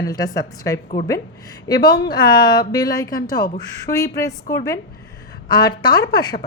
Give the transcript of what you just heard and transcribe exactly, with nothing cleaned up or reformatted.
চ্যানেলটা সাবস্ক্রাইব করবেন এবং বেল আইকনটা অবশ্যই প্রেস করবেন। আর তার পাশাপাশি।